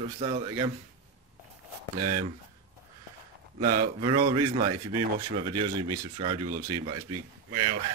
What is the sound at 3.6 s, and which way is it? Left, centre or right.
A man's voice, right.